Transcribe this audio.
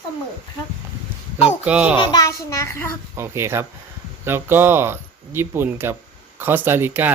เสมอครับ แล้วก็ แคนาดาชนะครับ โอเคครับ แล้วก็ญี่ปุ่นกับคอสตาริกา